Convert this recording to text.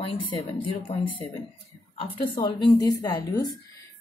0.7, 0.7. After solving these values,